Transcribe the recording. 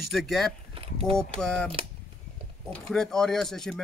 The gap op groot areas as jy.